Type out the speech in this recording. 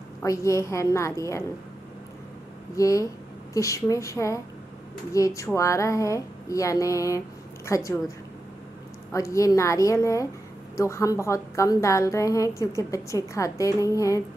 और ये है नारियल, ये किशमिश है, ये छुआरा है यानी खजूर, और ये नारियल है। तो हम बहुत कम डाल रहे हैं क्योंकि बच्चे खाते नहीं हैं।